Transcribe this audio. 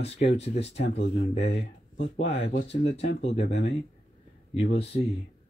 Must go to this temple, Gunbei. But why? What's in the temple, Gbemi? You will see.